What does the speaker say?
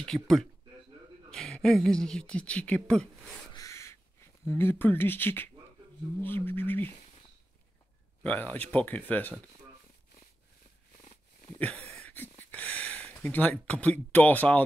Cheeky pull. I'm gonna give the cheeky pull. I'm gonna pull this cheek. Right, I'll just poke him in the face then. He's like complete docile.